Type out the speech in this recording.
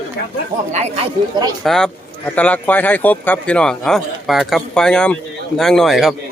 ห้องไหลขายถูกก็ได้ ครับ อัตลักษณ์ควายไทยครบครับพี่น้องเอาฝากครับควายงามนางหน่อยครับ